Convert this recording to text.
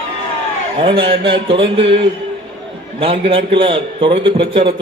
ஆனா நான் என்ன தொடர்ந்து 4 நாட்களா தொடர்ந்து பிரச்சாரத்தில்.